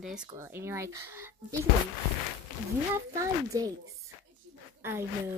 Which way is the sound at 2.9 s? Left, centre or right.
Centre.